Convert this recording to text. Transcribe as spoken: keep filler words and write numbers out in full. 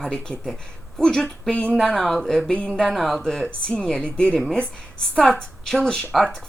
Harekete. Vücut beyinden al, e, beyinden aldığı sinyali derimiz start, çalış artık.